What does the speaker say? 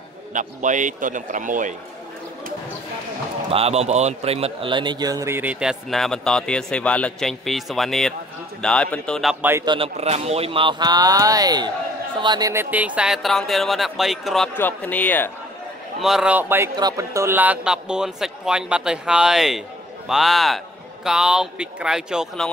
13-6។ បាទបងប្អូនប្រិមិត្ត ឥឡូវនេះយើងរីរីទស្សនាបន្តទៀត សេវាលើកចេញពីសវណ្ណៀតដោយពិន្ទុ13-6មកហើយ។ សវណ្ណៀតនេះទាញខ្សែត្រង់ទៀតរបស់ណា 3គ្រាប់ជាប់គ្នាមករក3គ្រាប់ ពិន្ទុឡើង14សាច់ភ័ញបាត់ទៅហើយ។ បាទកោងពីក្រៅចូលក្នុង។